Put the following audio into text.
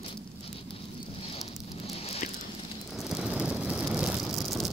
(no speech)